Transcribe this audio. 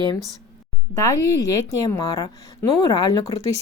Games. Далі літня Мара. Ну, реально крутий.